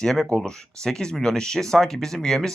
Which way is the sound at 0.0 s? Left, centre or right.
Centre.